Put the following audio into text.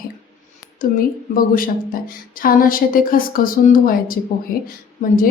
तुम्ही बघू शकताय, छान असे ते खसखसून धुवायचे पोहे, म्हणजे.